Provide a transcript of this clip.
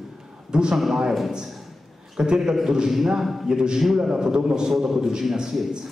Dušan Lajovic, katerega družina je doživljala podobno usodo kot družina Sirc.